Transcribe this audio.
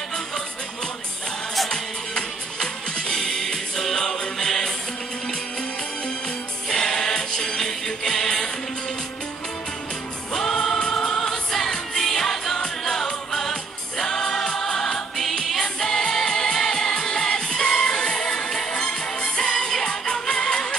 Goes with morning light. He's a lover man. Catch him if you can. Oh, Santiago lover, love me and then let's dance. Santiago man.